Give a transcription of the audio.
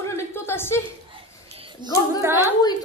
Unë këtu tashi. Gotën e ujit.